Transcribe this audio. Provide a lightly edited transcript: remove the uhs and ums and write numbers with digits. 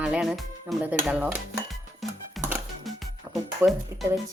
നാളെയാണ് നമ്മളിത് ഇടുള്ളൂ. അപ്പോൾ ഉപ്പ് ഇട്ട് വെച്ച്.